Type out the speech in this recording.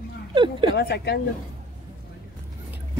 Estaba sacando.